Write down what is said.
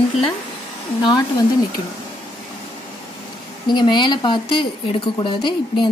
Not வந்து நிற்கணும். நீங்கள் மேலே பார்த்து எடுக்கக்கூடாது. இப்படி.